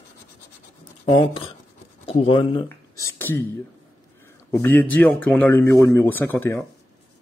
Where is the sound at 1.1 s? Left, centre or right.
Centre.